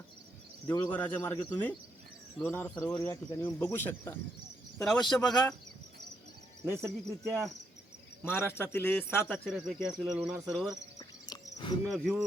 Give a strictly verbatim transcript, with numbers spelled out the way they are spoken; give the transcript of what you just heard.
देऊळगाव राजा मार्गे तुम्ही लोणार सरोवर या ठिकाणी येऊन बघू शकता. तर अवश्य बघा. नैसर्गिकरित्या महाराष्ट्रातील हे सात आश्चर्यापैकी असलेलं लोणार सरोवर, पूर्ण व्ह्यू.